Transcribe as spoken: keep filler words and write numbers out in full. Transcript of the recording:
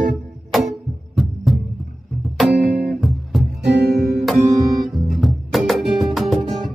(no speech)